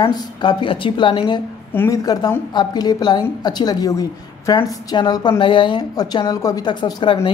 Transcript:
Friends, काफ़ी अच्छी planning है। उम्मीद करता हूँ आपके लिए प्लानिंग अच्छी लगी होगी। फ्रेंड्स, चैनल पर नए आए हैं और चैनल को अभी तक सब्सक्राइब नहीं।